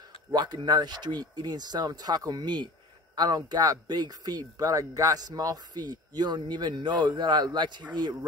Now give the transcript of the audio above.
Walking down the street, eating some taco meat. I don't got big feet, but I got small feet. You don't even know that I like to eat.